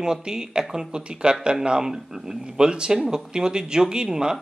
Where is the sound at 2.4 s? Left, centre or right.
Right.